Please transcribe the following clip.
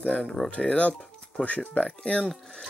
Then rotate it up, push it back in.